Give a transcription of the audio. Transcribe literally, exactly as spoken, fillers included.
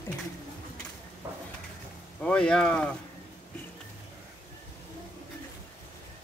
Oh ya.